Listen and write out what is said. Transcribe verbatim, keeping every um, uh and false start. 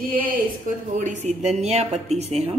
ये इसको थोड़ी सी धनिया पत्ती से हम।